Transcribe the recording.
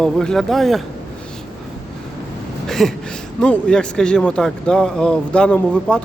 Виглядає. Ну, як скажімо так, да, в даному випадку.